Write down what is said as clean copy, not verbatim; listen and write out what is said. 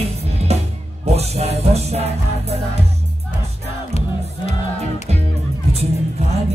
Boş ver, boş ver arkadaş, başka bulursun. Bütün kalbim.